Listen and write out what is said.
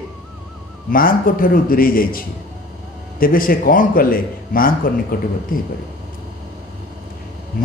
ମାଆଙ୍କ ଠାରୁ ଦୂରେଇ ଯାଇଛି, ତେବେ ସେ କ'ଣ କଲେ ମାଆଙ୍କ ନିକଟବର୍ତ୍ତୀ ହେଇପାରିବ?